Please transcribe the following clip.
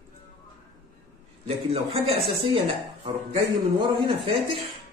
لكن لو حاجة أساسية لا، هروح جاي من ورا هنا فاتح.